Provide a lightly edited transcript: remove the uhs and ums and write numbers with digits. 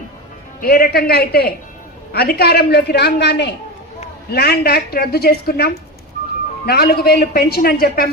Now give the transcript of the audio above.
ఏ రకంగా అయితే అధికారంలోకి రాగానే ల్యాండ్ యాక్ట్ రద్దు చేసుకున్నాం, 4000 పెన్షన్ అని చెప్పాం.